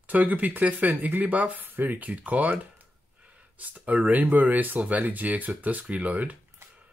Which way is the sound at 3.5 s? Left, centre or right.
Right.